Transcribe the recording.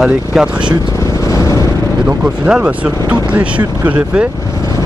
Allez, 4 chutes. Et donc au final, sur toutes les chutes que j'ai fait,